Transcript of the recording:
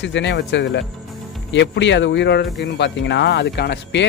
ஆக்சிஜனே வச்சதில்ல. எப்படி அது உயிரோடு இருக்குன்னு பார்த்தீங்கன்னா அதுக்கான ஸ்பேஸ்.